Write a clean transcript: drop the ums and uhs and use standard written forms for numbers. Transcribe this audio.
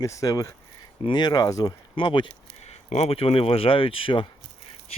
Місцевих ні разу. Мабуть, вони вважають, що